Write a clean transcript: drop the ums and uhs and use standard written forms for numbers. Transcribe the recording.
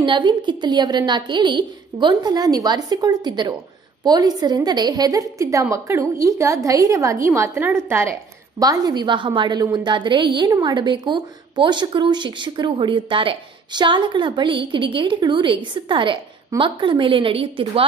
ನವೀನ್ ಕಿತ್ತಲಿ ಅವರನ್ನ ಕೇಳಿ ಗೊಂದಲ ನಿವಾರಿಸಿಕೊಳ್ಳುತ್ತಿದ್ದರು. ಪೊಲೀಸರೆಂದರೆ ಹೆದರುತ್ತಿದ್ದ ಮಕ್ಕಳು ಈಗ ಧೈರ್ಯವಾಗಿ ಮಾತನಾಡುತ್ತಾರೆ. ಬಾಲ್ಯ ವಿವಾಹ ಮಾಡಲು ಮುಂದಾದರೆ ಏನು ಮಾಡಬೇಕು? ಪೋಷಕರು, ಶಿಕ್ಷಕರು ಹೊಡೆಯುತ್ತಾರೆ. ಶಾಲೆಗಳ ಬಳಿ ಕಿಡಿಗೇಡಿಗಳು ರೇಗಿಸುತ್ತಾರೆ. ಮಕ್ಕಳ ಮೇಲೆ ನಡೆಯುತ್ತಿರುವ